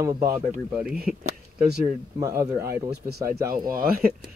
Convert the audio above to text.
Bob, everybody. Those are my other idols besides Outlaw.